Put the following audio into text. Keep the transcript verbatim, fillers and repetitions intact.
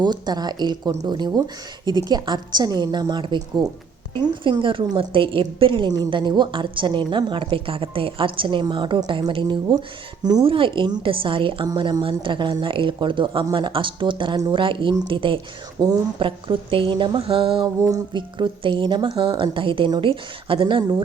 ಥರ ಹೇಳ್ಕೊಂಡು ನೀವು ಇದಕ್ಕೆ ಅರ್ಚನೆಯನ್ನು ಮಾಡಬೇಕು. ರಿಂಗ್ ಫಿಂಗರು ಮತ್ತು ಹೆಬ್ಬೆರಳಿನಿಂದ ನೀವು ಅರ್ಚನೆಯನ್ನು ಮಾಡಬೇಕಾಗತ್ತೆ. ಅರ್ಚನೆ ಮಾಡೋ ಟೈಮಲ್ಲಿ ನೀವು ನೂರ ಎಂಟು ಸಾರಿ ಅಮ್ಮನ ಮಂತ್ರಗಳನ್ನು ಹೇಳ್ಕೊಳ್ಳೋದು. ಅಮ್ಮನ ಅಷ್ಟೋತ್ತರ ನೂರ ಎಂಟಿದೆ. ಓಂ ಪ್ರಕೃತೇ ನಮಃ, ಓಂ ವಿಕೃತೇ ನಮಃ ಅಂತ ಇದೆ ನೋಡಿ. ಅದನ್ನು ನೂರ.